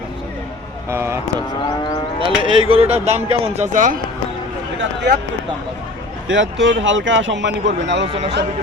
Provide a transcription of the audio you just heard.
আচ্ছা আচ্ছা, তাহলে এই গরুটার দাম কেমন চাচা? এটা 73 দাম। 73, হালকা সম্মানই করবেন আলোচনার সাথে।